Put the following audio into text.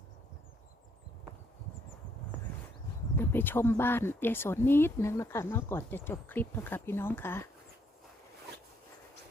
เดี๋ยวไปชมบ้านยายสนนิดนึงนะคะเนาะก่อนจะจบคลิปนะคะพี่น้องค่ะ